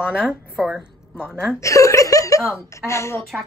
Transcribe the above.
Lana for Lana. I have a little track.